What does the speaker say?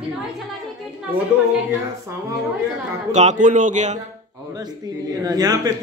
कोदो हो गया, सावा हो गया, काकुन हो गया, बस तीन ही। यहाँ पे।